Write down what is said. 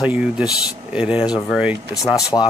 Tell you this, it is a very, it's not sloppy.